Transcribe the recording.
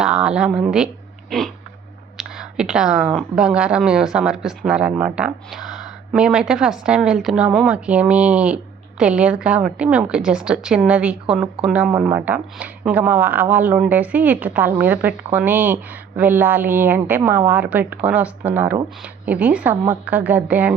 చాలామంది ఇట్లా బంగారం సమర్పిస్తున్నారనమాట. మేమైతే ఫస్ట్ టైం వెళ్తున్నాము, మాకేమీ తెలియదు కాబట్టి మేము జస్ట్ చిన్నది కొనుక్కున్నాం అనమాట. ఇంకా మా వాళ్ళు ఉండేసి ఇట్లా తల మీద పెట్టుకొని వెళ్ళాలి అంటే మా వారు పెట్టుకొని వస్తున్నారు. ఇది సమ్మక్క గద్దె.